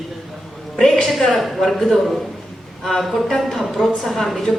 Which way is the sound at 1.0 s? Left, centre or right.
Centre.